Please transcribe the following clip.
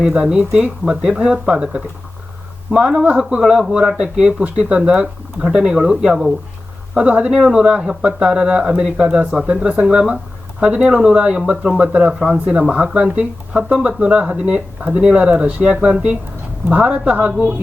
ನೀತಿ ಮತ್ತು ಭಯೋತ್ಪಾದಕತೆ. ಮಾನವ ಹಕ್ಕುಗಳ ಹೋರಾಟಕ್ಕೆ ಪುಷ್ಟಿ ತಂದ ಘಟನೆಗಳು ಯಾವುವು? ಅದು 1776ರ ಅಮೆರಿಕದ ಸ್ವಾತಂತ್ರ್ಯ ಸಂಗ್ರಾಮ, 1789ರ ಫ್ರಾನ್ಸಿನ ಮಹಾಕ್ರಾಂತಿ, 1917ರ ರಷ್ಯಾ ಕ್ರಾಂತಿ, ಭಾರತ ಹಾಗೂ.